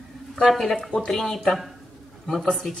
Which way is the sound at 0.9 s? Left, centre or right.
Left.